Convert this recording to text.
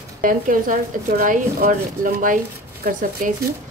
Length के अनुसार चौड़ाई और लंबाई कर सकते हैं इसमें।